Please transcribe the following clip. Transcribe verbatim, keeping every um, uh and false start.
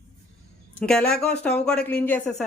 ఇంకెలాగో stove కూడా clean చేసేసాను.